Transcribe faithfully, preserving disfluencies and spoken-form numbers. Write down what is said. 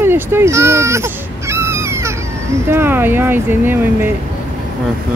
Što izvodiš? Daj, ajde, nemoj me.